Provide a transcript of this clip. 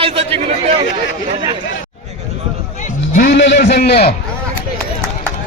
जुनगर संघ.